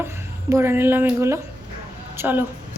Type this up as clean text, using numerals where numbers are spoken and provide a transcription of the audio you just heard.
ভরে নিলাম এগুলো, চলো।